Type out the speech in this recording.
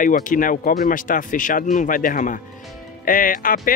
Caiu aqui, né, o cobre, mas está fechado, não vai derramar. A